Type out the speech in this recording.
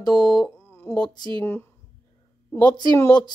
Mochin.